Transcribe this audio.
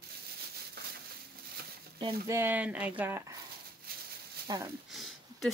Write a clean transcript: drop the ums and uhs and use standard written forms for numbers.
And then I got the